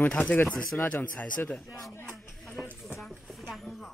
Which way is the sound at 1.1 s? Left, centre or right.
Centre.